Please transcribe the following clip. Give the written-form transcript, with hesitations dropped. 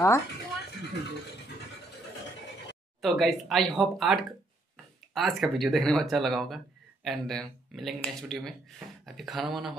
तो guys I hope आज का वीडियो देखने में अच्छा लगा होगा एंड मिलेंगे नेक्स्ट वीडियो में। अभी खाना वाना।